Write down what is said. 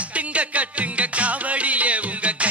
கட்டுங்க கட்டுங்க காவடிய உங்க.